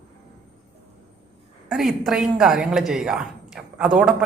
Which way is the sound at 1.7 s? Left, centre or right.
Centre.